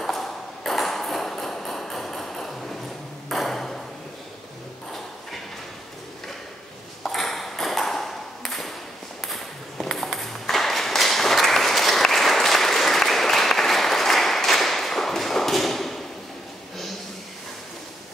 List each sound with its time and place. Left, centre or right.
0.0 s ping: centre
7.0 s ping: centre